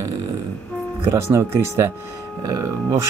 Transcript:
Красного Креста. В общем,